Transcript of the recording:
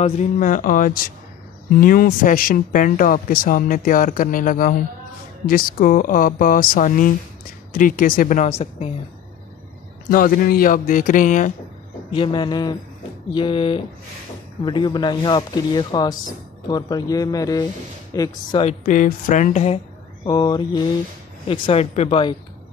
नाज़रीन, मैं आज new fashion pant आपके सामने तैयार करने लगा हूँ, जिसको आप आसानी तरीके से बना सकते हैं। नाज़रीन, ये आप देख रहे हैं, ये मैंने ये वीडियो बनाई है आपके लिए ख़ास तौर पर। ये मेरे एक साइड पे फ्रंट है और ये एक साइड पे बाइक।